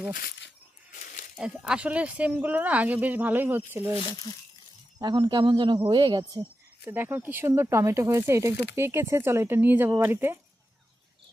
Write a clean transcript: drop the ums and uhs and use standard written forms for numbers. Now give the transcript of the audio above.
আসলে সিমগুলো না আগে বেশ ভালোই হচ্ছিল, এই দেখো এখন কেমন যেন হয়ে গেছে। তো দেখো কি সুন্দর টমেটো হয়েছে, এটা একটু পেকেছে, চলো এটা নিয়ে যাবো বাড়িতে।